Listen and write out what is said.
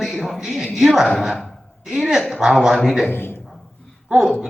သိတော့အေးရင်အေးပါလားအေးတဲ့သဘာဝလေးတဲ့ကိုယ်။